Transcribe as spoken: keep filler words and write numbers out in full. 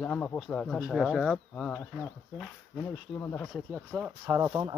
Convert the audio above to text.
Hamma postlarni tashlab, Tashlab. Ha, shunaqa qilsa, yana ustiga bundaqa setka qilsa, saraton.